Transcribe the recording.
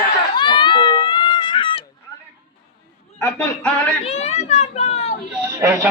Abdul Alim.